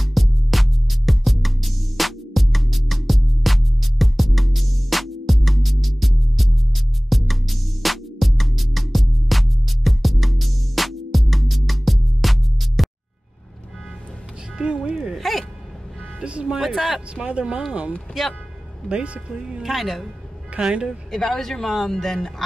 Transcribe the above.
She's being weird. Hey. This is my What's up? It's my other mom. Yep. Basically. You know. Kind of. Kind of. If I was your mom, then